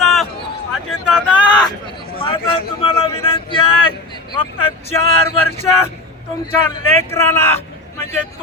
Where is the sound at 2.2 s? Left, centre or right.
Centre.